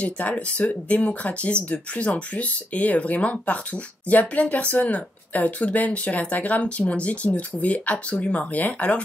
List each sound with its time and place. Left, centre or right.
0.0 s speech: left